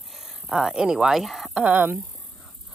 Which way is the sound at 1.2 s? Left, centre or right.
Centre.